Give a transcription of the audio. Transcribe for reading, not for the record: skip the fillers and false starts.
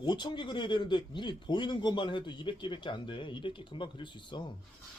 5,000개 그려야 되는데 우리 보이는 것만 해도 200개밖에 안 돼. 200개 금방 그릴 수 있어.